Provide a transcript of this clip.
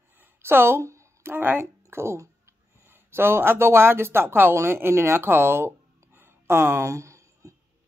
So, all right, cool. So after a while, I just stopped calling, and then I called.